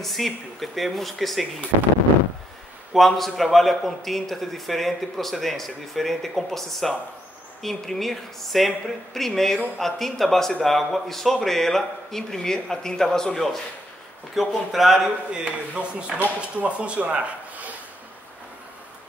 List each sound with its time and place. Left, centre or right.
0.0 s a man's voice: centre
2.9 s a man's voice: centre
15.0 s a man's voice: right